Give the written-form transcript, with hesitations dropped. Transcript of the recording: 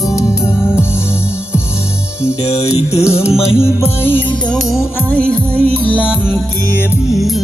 Đời tựa mây bay đâu ai hay làm kiếp.